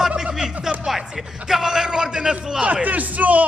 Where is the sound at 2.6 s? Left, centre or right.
Right.